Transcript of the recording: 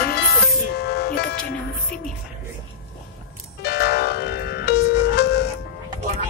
YouTube channel Simi Fahri.